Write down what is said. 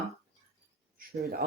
Şöyle.